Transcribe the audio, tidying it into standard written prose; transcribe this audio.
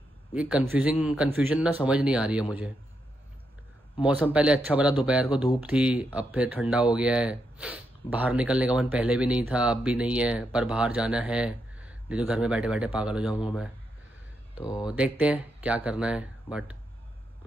ये कंफ्यूजन ना समझ नहीं आ रही है मुझे। मौसम पहले अच्छा भला दोपहर को धूप थी, अब फिर ठंडा हो गया है। बाहर निकलने का मन पहले भी नहीं था, अब भी नहीं है, पर बाहर जाना है, नहीं तो घर में बैठे बैठे पागल हो जाऊंगा मैं। तो देखते हैं क्या करना है, बट।